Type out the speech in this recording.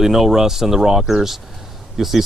No rust in the rockers. You'll see